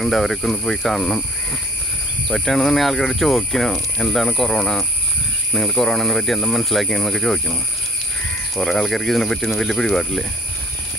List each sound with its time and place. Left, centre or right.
0.0 s speech: centre
2.3 s speech: centre
8.5 s speech: centre